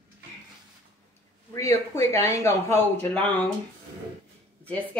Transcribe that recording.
Real quick, I ain't gonna hold you long. Just